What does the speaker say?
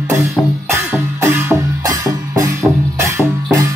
(no speech)